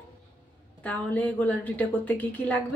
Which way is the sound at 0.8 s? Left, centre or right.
Centre.